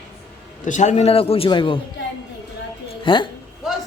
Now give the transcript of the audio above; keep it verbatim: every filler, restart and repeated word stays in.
তো শারমিনারা কোন সময় আইবো? হ্যাঁ।